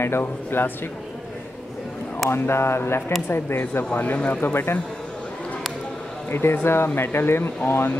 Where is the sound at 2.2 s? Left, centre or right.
Left.